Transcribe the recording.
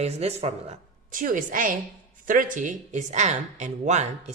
Use this formula. 2 is A, 30 is M, and 1 is